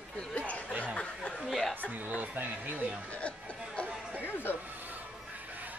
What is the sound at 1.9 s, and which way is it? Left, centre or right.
Speech, right.